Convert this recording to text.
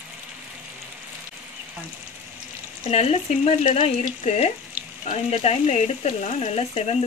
நல்ல சிம்மரில் தான் இருக்குது. இந்த டைமில் எடுத்துடலாம். நல்லா செவந்து.